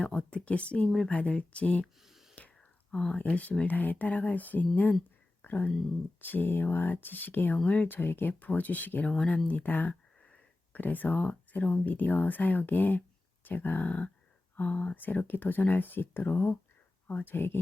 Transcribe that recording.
어떻게 쓰임을 받을지 열심을 다해 따라갈 수 있는 그런 지혜와 지식의 영을 저에게 부어주시기를 원합니다. 그래서 새로운 미디어 사역에 제가 새롭게 도전할 수 있도록 저에게.